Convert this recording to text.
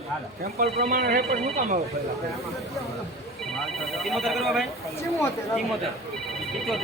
Sample પ્રમાણે છે, પણ શું કામ આવે? 74 કરવા ભાઈ. 74. 75.